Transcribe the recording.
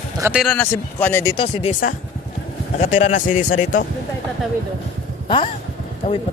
Nakatira na si kuan dito, si Disa? Nakatira na si Disa dito? Doon tayo tatawid oh. Ha? Tawid pa.